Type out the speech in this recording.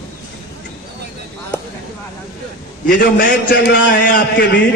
ये जो मैच चल रहा है आपके बीच।